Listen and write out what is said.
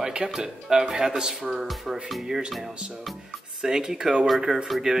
I kept it. I've had this for a few years now, so thank you, coworker, for giving